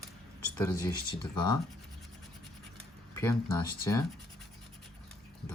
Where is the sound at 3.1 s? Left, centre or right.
Centre.